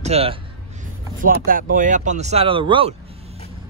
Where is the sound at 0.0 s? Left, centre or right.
Centre.